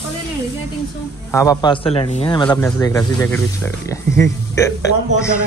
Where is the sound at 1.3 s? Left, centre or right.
Centre.